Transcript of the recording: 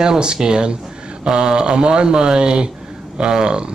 Channel scan. I'm on my